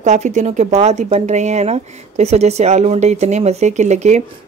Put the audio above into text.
काफ़ी दिनों के बाद ही बन रहे हैं ना, तो इस वजह से आलू अंडे इतने मज़े के लगे।